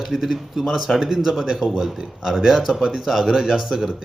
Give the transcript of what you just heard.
असली तरी तुम्हाला 3.5 चपात्या खाऊ घालते, अर्ध्या चपातीचा आग्रह जास्त करते.